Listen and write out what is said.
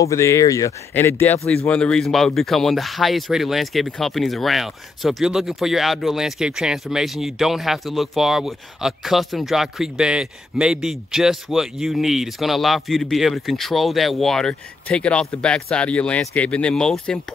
Over the area, and it definitely is one of the reasons why we become one of the highest rated landscaping companies around. So if you're looking for your outdoor landscape transformation, you don't have to look far. A custom dry creek bed may be just what you need. It's going to allow for you to be able to control that water, take it off the backside of your landscape, and then most importantly,